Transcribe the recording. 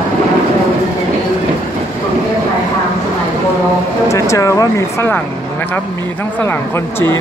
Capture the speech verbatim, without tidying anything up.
จะเจอว่ามีฝรั่งนะครับ มีทั้งฝรั่งคนจีน